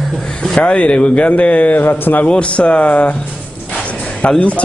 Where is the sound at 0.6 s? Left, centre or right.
Left.